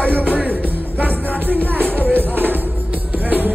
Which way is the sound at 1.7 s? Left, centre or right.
Right.